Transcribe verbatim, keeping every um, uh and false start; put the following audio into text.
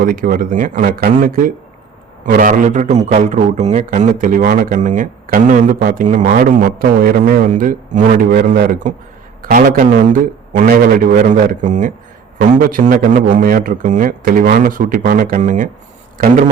இப்போதைக்கு வருதுங்க. ஆனால் கண்ணுக்கு ஒரு அரை லிட்டர் டு முக்கால் லிட்டர் ஊட்டுங்க. கண்ணு தெளிவான கண்ணுங்க. கண்ணு வந்து பார்த்தீங்கன்னா மாடு மொத்தம் உயரமே வந்து மூணு அடி உயரந்தான் இருக்கும். காலக்கண்ணு வந்து ஒன்னேகால் அடி உயரந்தான் இருக்குங்க. ரொம்ப சின்ன கண்ணு, பொம்மையாட்டு இருக்குங்க. தெளிவான சூட்டிப்பான கண்ணுங்க. கன்று.